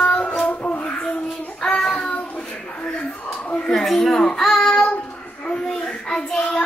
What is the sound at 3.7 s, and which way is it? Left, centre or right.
Speech, centre.